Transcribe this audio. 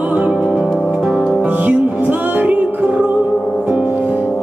Янтарь и кровь.